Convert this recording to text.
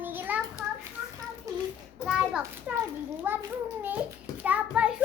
นี้แล้วครับพระคัมภีร์ไลน์บอกเจ้าหญิงว่าพรุ่งนี้จะไป